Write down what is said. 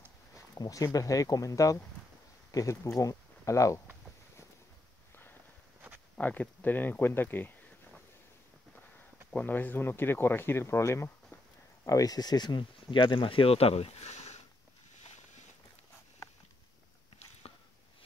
Como siempre les he comentado, que es el pulgón alado. Hay que tener en cuenta que cuando a veces uno quiere corregir el problema, a veces es ya demasiado tarde.